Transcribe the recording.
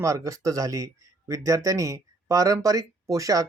मार्गस्थ झाली. विद्यार्थ्यांनी पारंपरिक पोशाख.